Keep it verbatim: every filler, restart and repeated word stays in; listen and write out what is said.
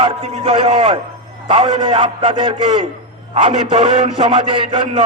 প্রার্থী বিজয় হয়, তাহলে আপনাদেরকে আমি তরুণ সমাজের জন্য।